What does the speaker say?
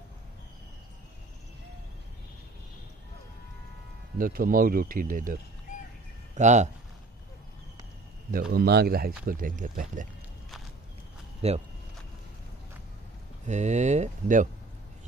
दो तो मऊ रोटी दे दो। का दो, वो मांग रहा है, इसको देंगे पहले। दो, ए दो।